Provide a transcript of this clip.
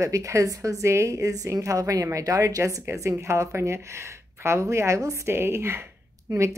But because Jose is in California, my daughter Jessica is in California, probably I will stay and make the